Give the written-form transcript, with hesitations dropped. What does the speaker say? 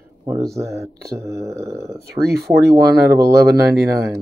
What is that? 341 out of 1199.